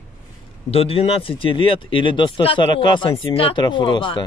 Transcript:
До 12 лет или до 140 сантиметров роста.